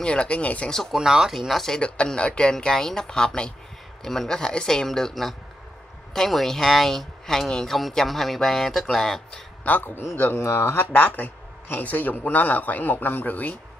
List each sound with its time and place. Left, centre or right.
0.0 s speech: centre
0.9 s speech: centre
1.5 s speech: centre
1.8 s speech: left
9.7 s speech: left
10.3 s speech: left
10.9 s speech: left